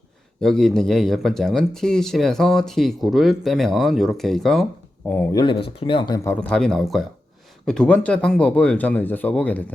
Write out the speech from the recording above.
여기 있는 얘 10번째 항은 T10에서 T9를 빼면 이렇게 이거 연립해서 풀면 그냥 바로 답이 나올 거예요. 두 번째 방법을 저는 이제 써보게 될 텐데.